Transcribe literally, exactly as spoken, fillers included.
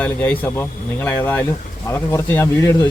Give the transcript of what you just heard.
Guys, അപ്പം നിങ്ങളേതായാലും അതൊക്കെ കുറച്ച് ഞാൻ വീഡിയോ എടുത്ത്.